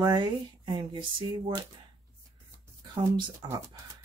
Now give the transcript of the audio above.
And you see what comes up.